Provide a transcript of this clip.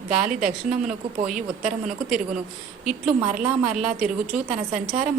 గాలి దక్షిణమునకు పోయి ఉత్తరమునకు తిరుగును. ఇట్లు మరలా మరలా తిరుగుచూ తన సంచార.